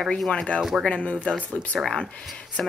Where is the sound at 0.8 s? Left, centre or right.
Left.